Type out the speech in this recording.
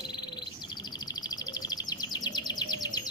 (no speech)